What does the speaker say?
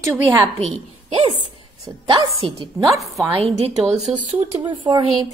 To be happy. Yes. So thus he did not find it also suitable for him.